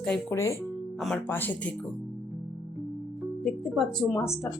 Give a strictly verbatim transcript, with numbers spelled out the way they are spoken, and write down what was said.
Subscribe করে আমার পাশে থেকো। দেখতে পাচ্ছ মাছটা।